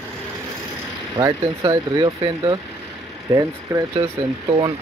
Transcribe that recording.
Right hand side rear fender, dent, scratches and torn.